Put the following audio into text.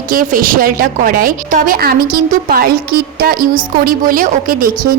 ফেসিয়ালটা করাই। তবে আমি কিন্তু পার্ল কিটটা ইউজ করি বলে ওকে দেখিয়ে।